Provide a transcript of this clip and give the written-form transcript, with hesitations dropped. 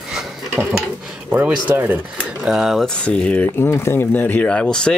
Where we started. Let's see here. Anything of note here? I will say.